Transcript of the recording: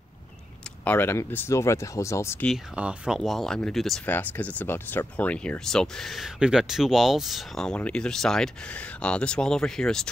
All right, this is over at the Hozalski front wall. I'm going to do this fast because it's about to start pouring here. So we've got two walls, one on either side. This wall over here is